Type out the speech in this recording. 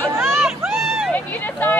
If you decide.